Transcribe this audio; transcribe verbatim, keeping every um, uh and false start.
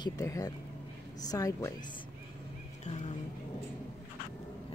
Keep their head sideways. Um,